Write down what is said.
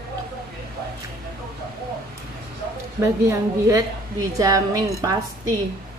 Bagi yang diet dijamin pasti.